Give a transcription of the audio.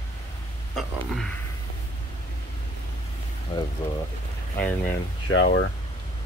I have the Iron Man shower.